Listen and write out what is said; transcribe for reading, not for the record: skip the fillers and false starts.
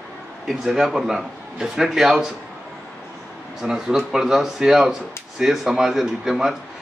एक जगह पर लाणो। डेफिनेटली आवच। जना जरूरत पड़ जाव, से आवच, से समाजेर हितेमाच।